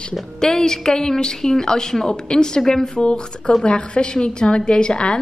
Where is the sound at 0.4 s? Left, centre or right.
Centre.